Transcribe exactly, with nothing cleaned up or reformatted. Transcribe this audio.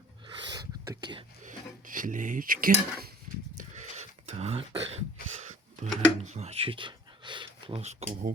Такі філеєчки. Так. Беремо, значить, плоскогуб.